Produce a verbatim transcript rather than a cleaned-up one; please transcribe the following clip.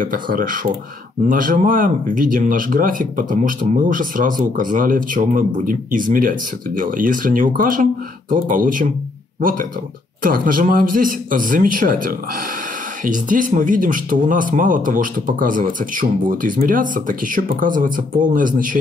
Это хорошо. Нажимаем, видим наш график, потому что мы уже сразу указали, в чем мы будем измерять все это дело. Если не укажем, то получим вот это вот. Так, нажимаем здесь. Замечательно. И здесь мы видим, что у нас мало того, что показывается, в чем будет измеряться, так еще показывается полное значение.